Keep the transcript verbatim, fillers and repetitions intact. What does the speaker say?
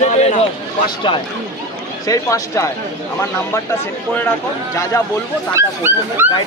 পাঁচটায়, সেই পাঁচটায় আমার নাম্বারটা সেট করে রাখো, যা যা বলবো তা তা করবো।